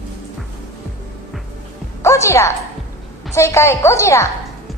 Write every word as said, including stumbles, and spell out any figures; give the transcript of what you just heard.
ゴジラ。正解、ゴジラ。